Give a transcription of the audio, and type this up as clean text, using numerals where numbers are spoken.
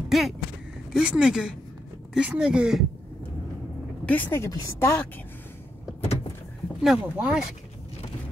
Dick. This nigga be stalking. Noah Washington.